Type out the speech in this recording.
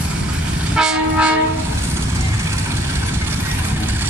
(no speech)